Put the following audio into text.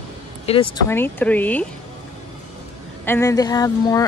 It is 23. And then they have more